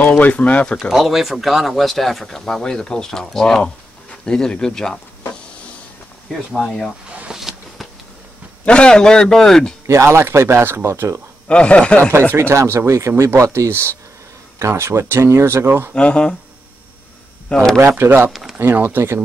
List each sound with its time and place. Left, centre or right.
0.1 s speech: left
0.7 s speech: centre
6.6 s a man's voice: centre
7.2 s a sound: centre
8.6 s a man's voice: centre
9.8 s speech: right
11.4 s speech: centre
12.1 s speech: right
13.7 s speech: right
15.9 s a man's voice: centre
17.7 s speech: right
18.3 s speech: centre
18.6 s speech: right